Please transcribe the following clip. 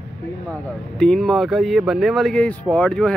3 माह का। 3 माह का। ये बनने वाली है स्पॉट जो है।